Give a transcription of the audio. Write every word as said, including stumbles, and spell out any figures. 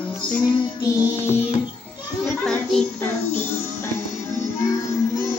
Sentir. Pipa, pipa, pipa.